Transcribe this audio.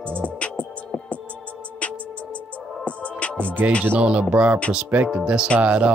Engaging on a broad perspective, that's how it